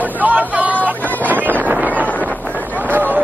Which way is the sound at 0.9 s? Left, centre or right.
Right.